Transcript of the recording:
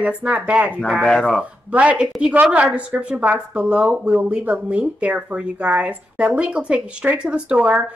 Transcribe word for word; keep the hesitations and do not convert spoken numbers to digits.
That's not bad, you guys. Not bad at all. But if you go to our description box below, we'll leave a link there for you guys. That link will take you straight to the store.